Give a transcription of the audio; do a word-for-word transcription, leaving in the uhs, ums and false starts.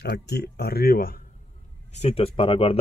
Aquí arriba, sitios para guardar.